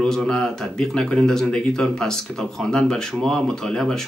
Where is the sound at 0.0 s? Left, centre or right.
Centre.